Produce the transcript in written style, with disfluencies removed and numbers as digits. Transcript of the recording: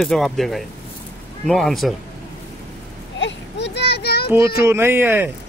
जवाब देगा ये, नो आंसर। पूछू नहीं है।